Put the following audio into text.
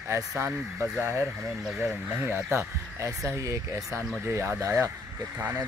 एहसान बज़ाहिर हमें नज़र नहीं आता। ऐसा ही एक एहसान मुझे याद आया कि थाने।